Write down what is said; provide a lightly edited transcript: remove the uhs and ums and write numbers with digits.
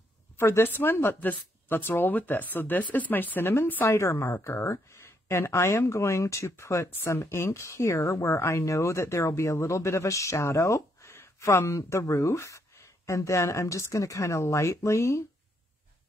For this one, let's roll with this. So this is my cinnamon cider marker, and I am going to put some ink here where I know that there will be a little bit of a shadow from the roof. And then I'm just going to kind of lightly